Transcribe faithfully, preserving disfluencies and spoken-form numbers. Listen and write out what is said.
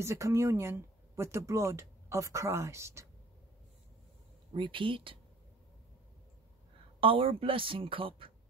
Is a communion with the blood of Christ. Repeat. Our blessing cup.